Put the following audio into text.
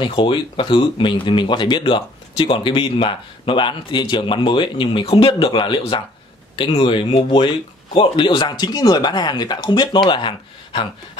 Thành khối các thứ mình thì mình có thể biết được. Chứ còn cái pin mà nó bán thị trường bán mới ấy, nhưng mình không biết được là liệu rằng cái người mua buối có, liệu rằng chính cái người bán hàng người ta không biết nó là hàng hàng.